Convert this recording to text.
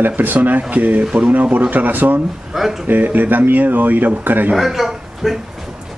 Las personas que por una o por otra razón les da miedo ir a buscar ayuda.